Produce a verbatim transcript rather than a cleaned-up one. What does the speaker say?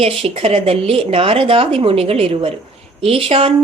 ಶಿಖರದಲ್ಲಿ ನಾರದಾದಿ ಮುನಿಗಳಿರುವರು. ಈಶಾನ್ಯ.